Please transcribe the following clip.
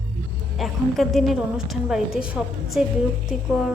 এখনকার দিনের অনুষ্ঠান বাড়িতে সবচেয়ে বিরক্তিকর।